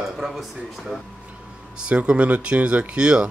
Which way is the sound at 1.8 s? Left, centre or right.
Right.